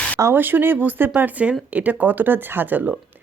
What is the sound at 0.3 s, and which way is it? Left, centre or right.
Speech, right.